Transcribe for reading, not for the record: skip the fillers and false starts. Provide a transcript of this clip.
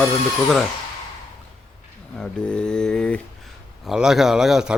ரெண்டு குதிரை அப்படியே அழகா அழகா.